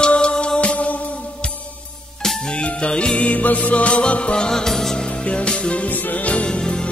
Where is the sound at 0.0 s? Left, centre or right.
Left.